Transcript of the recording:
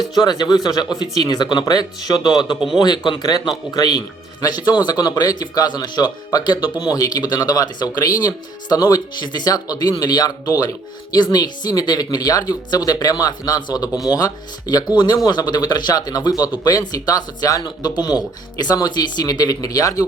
Вчора з'явився вже офіційний законопроект щодо допомоги конкретно Україні. Значить, в цьому законопроекті вказано, що пакет допомоги, який буде надаватися Україні, становить 61 мільярд доларів. Із них 7,9 мільярдів – це буде пряма фінансова допомога, яку не можна буде витрачати на виплату пенсій та соціальну допомогу. І саме ці 7,9 мільярдів.